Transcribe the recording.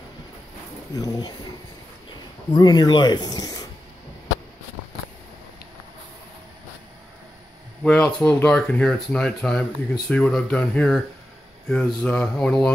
It'll ruin your life. Well, it's a little dark in here. It's nighttime, but you can see what I've done here is I went along.